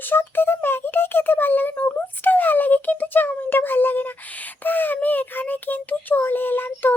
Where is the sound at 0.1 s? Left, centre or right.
Left.